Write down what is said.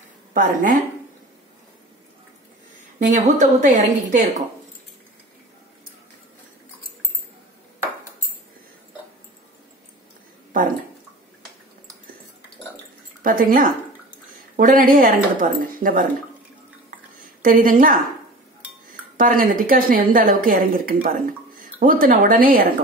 பாருங்க, நீங்க ஊத்த ஊத்த இறங்கிக்கிட்டே இருக்கும். பாருங்க, பாத்தீங்களா? உடனடியாக இறங்குது பாருங்க. இங்க பாருங்க, தெரியுதுங்களா? பாருங்க, இந்த டிகாஷன் எந்த அளவுக்கு இறங்கியிருக்குன்னு பாருங்க. ஊத்துன உடனே இறங்கும்.